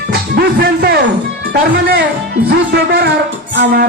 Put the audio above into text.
বুঝছেন তো? তার মানে যুদ্ধ করার আমার।